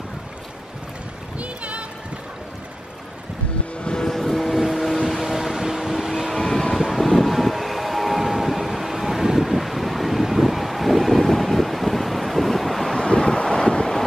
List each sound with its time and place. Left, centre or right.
1.4 s a sound: right
4.0 s vehicle: centre
6.4 s vehicle: centre
13.0 s wind noise: centre